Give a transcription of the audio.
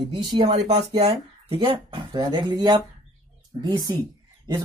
BC हमारे पास क्या है, ठीक है, तो यहाँ देख लीजिए आप BC, इस।